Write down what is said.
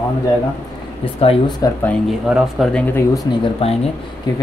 On हो जाएगा, इसका यूज़ कर पाएंगे, और ऑफ़ कर देंगे तो यूज़ नहीं कर पाएंगे क्योंकि।